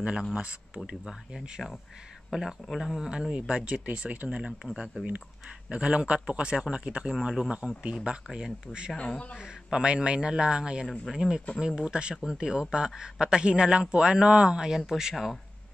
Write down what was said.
Na lang mask po, di ba? Yan siya, oh. Walang ano eh, budget eh. So ito na lang pong gagawin ko. Naghalongkat po kasi ako, nakita ko yung mga luma kong tibak. Ayan po siya, oh. Pamain-main na lang. Ayan, may butas siya kunti, oh. Patahi na lang po, ano. Ayan po siya, oh.